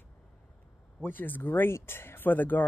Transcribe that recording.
which is great for the garden.